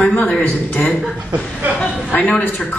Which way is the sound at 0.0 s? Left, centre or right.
Left.